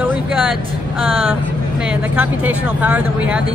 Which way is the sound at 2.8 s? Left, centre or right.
Centre.